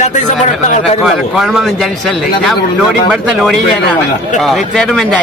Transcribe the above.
കുഴൽമന്ദം ജംഗ്ഷനിൽ ഞാൻ ഇവിടുത്തെ ലോഡിങ്ങാണ്, റിട്ടയർമെന്റ്.